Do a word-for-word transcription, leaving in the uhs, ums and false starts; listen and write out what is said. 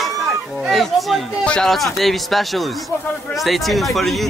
eighteen. Shout out to Davey Specials. Stay tuned for the